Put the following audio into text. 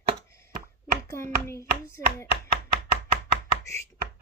We can use it.